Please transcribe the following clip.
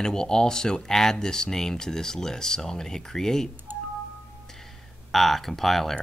And it will also add this name to this list. So I'm going to hit create. Ah, compile error.